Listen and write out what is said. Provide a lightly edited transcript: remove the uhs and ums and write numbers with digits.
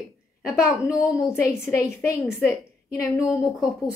about normal day-to-day things that, you know, normal couples